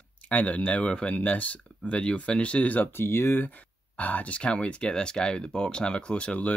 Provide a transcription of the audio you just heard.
Either now or when this video finishes, up to you. I just can't wait to get this guy out of the box and have a closer look.